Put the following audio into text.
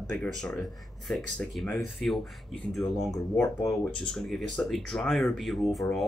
Bigger sort of thick, sticky mouthfeel. You can do a longer wort boil, which is going to give you a slightly drier beer overall.